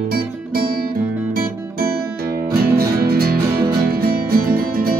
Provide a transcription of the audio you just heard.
(no speech)